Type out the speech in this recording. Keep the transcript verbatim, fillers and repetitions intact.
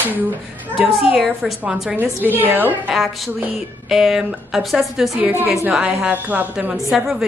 To Dossier for sponsoring this video. I actually am obsessed with Dossier. If you guys know, I have collabed with them on several videos.